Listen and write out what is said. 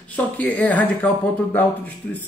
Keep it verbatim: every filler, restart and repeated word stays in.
Só que é radical ao ponto da autodestruição.